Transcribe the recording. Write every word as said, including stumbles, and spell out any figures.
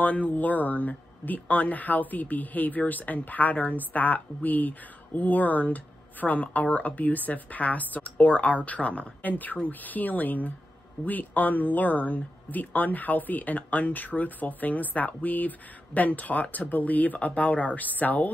Unlearn the unhealthy behaviors and patterns that we learned from our abusive past or our trauma. And through healing, we unlearn the unhealthy and untruthful things that we've been taught to believe about ourselves.